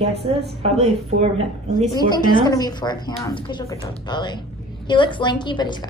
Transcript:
Guesses? Probably 4, at least 4 pounds. We think he's going to be 4 pounds because look at that belly. He looks lanky, but he's got